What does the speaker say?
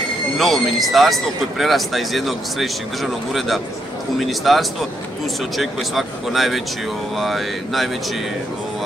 Novo ministarstvo koje prerasta iz jednog središnjeg državnog ureda u ministarstvo, tu se očekuje svakako najveći.